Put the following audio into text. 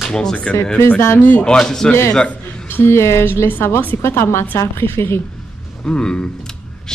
Tout le monde se connaît. Plus d'amis. Ouais, c'est ça, exact. Puis je voulais savoir, c'est quoi ta matière préférée?